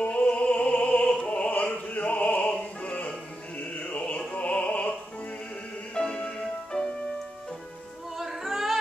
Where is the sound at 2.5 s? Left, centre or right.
Left.